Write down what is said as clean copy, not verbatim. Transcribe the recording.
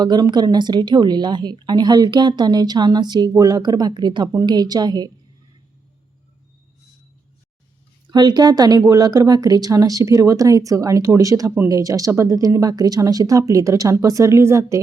गरम करण्यासाठी ठेवलेला आहे आणि हलक्या हाताने छान अशी गोलाकार भाकरी थापून घ्यायची आहे. हलक्या हाताने गोलाकार भाकरी छान अशी फिरवत राहायचं आणि थोडीशी थापून घ्यायची. अशा पद्धतीने भाकरी छान अशी थापली तर छान पसरली जाते.